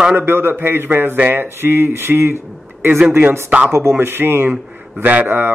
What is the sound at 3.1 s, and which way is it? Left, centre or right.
Speech, right.